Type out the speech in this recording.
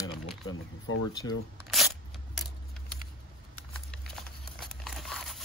I've been looking forward to.